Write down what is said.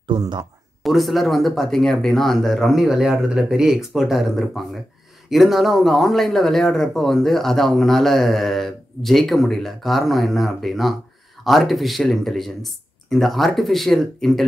தான். ஒரு சிலர் வந்து பார்த்தீங்க அப்படின்னா அந்த ரம்மி விளையாடுறதுல பெரிய எக்ஸ்பர்ட்டாக இருந்திருப்பாங்க. இருந்தாலும் அவங்க ஆன்லைனில் விளையாடுறப்ப வந்து அதை அவங்களால ஜெயிக்க முடியல. காரணம் என்ன அப்படின்னா ஆர்டிஃபிஷியல் இன்டெலிஜென்ஸ். இந்த ஆர்டிஃபிஷியல்